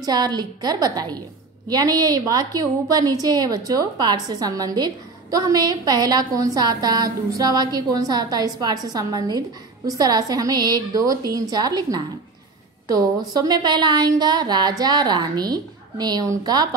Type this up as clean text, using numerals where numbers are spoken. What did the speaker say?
4 लिखकर बताइए। यानी ये वाक्य ऊपर नीचे है बच्चों पाठ से संबंधित, तो हमें पहला कौन सा आता, दूसरा वाक्य कौन सा आता इस पाठ से संबंधित, उस तरह से हमें 1 2 3 4 लिखना है। तो सब में पहला आएगा राजा रानी ने उनका।